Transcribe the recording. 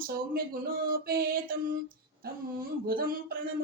సౌమ్యగుణోపేతం తం బుధం.